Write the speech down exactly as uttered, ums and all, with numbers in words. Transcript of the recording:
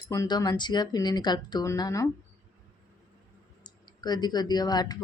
స్పూన్తో మంచిగా పిండిని కలుపుతూ ఉన్నాను. కొద్ది కొద్దిగా వాటర్.